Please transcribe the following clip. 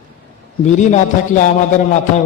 বিড়ি না থাকলে আমাদের মাথা।